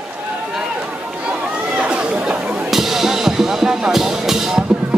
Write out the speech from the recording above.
นั่งหน่อยมองเห็นครับ